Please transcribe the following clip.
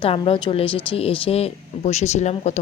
তো আমরাও চলে এসেছি, এসে বসেছিলাম কত।